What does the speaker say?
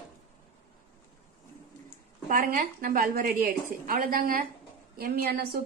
பாருங்க, நம்ம அல்வா ரெடி ஆயிடுச்சு. அவ்வளவுதாங்க, எம்மியான.